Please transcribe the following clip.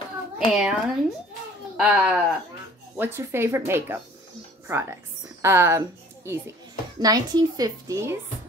And what's your favorite makeup products? Easy. 1950s.